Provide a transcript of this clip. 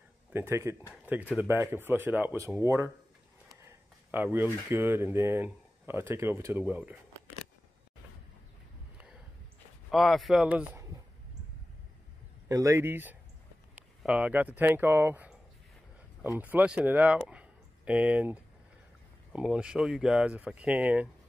Then take it to the back and flush it out with some water, really good, and then take it over to the welder. All right, fellas and ladies, I got the tank off. I'm flushing it out, and I'm going to show you guys if I can.